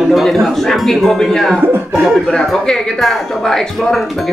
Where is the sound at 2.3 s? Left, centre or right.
Centre.